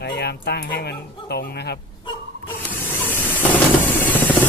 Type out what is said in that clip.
พยายามตั้งให้มันตรงนะครับ